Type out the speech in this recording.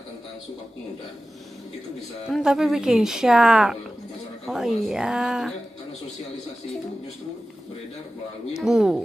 Tentang Sumpah Pemuda itu bisa Tapi bikin shark. Oh iya. Karena sosialisasi itu justru beredar melalui.